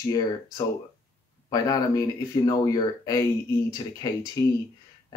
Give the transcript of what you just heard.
Year. So by that I mean if you know your A e to the kt,